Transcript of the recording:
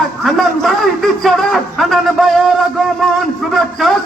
হান্নান ভাই দিচ্ছে ডাক। হান্নান ভাইয়ের আগমন। শুভেচ্ছা।